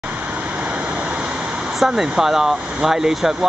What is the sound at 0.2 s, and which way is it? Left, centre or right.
Vehicle, right.